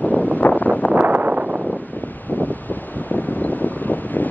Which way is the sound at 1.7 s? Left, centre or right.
Left.